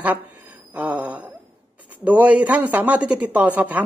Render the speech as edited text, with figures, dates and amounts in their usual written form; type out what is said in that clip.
ครับ โดยท่านสามารถที่จะติดต่อสอบถาม